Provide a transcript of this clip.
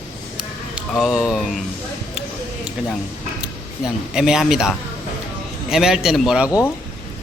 그냥 애매합니다. 애매할 때는 뭐라고?